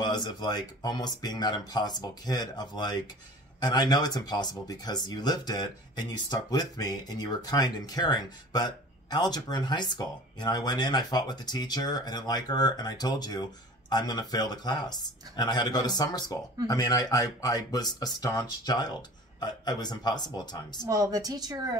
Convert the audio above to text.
Was of like almost being that impossible kid of like, and I know it's impossible because you lived it and you stuck with me and you were kind and caring, but algebra in high school, you know, I went in, I fought with the teacher, I didn't like her, and I told you, I'm going to fail the class. And I had to go to summer school. I mean, I was a staunch child. I was impossible at times. Well, the teacher